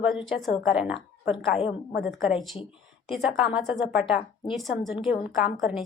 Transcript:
आजूबाजूच्या सहकाऱ्यांना पण कायम मदत करायची. तिचा कामाचा झपाटा, नीट समजून घेऊन काम करण्याची.